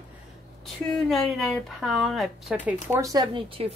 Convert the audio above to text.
$2.99 a pound. So I paid $4.72.